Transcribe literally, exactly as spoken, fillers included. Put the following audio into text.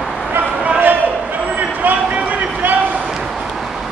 Get with it, John! Get with it, John!